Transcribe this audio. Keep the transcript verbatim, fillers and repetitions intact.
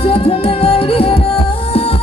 จะทำยังไงดีนะ